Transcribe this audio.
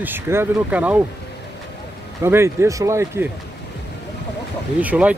Se inscreve no canal. Também deixa o like. Deixa o like.